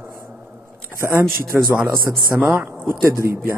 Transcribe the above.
فأهم شيء تركزوا على قصة السماع والتدريب. يعني.